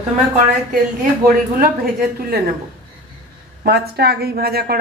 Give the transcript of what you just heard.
প্রথমে কড়াই তেল দিয়ে বড়িগুলো ভেজে তুলে নেব। মাছটা আগেই ভাজা করা।